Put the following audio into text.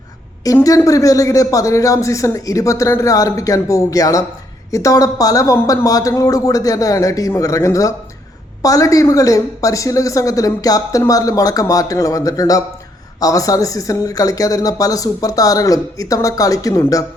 Indian premier ലീഗിന്റെ 17-ാം season 22-ന് ആരംഭിക്കാൻ പോവുകയാണ്. ഇത്തവണ പല വമ്പൻ മാറ്റങ്ങളോടുകൂടി തന്നെയാണ് ടീമുകൾ ഇറങ്ങുന്നത്. പല ടീമുകളുടെയും പരിശീലക സംഘത്തിലും ക്യാപ്റ്റന്മാരിലും അടക്കം മാറ്റങ്ങൾ വന്നിട്ടുണ്ട്. അവസാന സീസണിൽ കളിക്കാതിരുന്ന പല സൂപ്പർ താരങ്ങളും ഇത്തവണ കളിക്കുന്നുണ്ട്.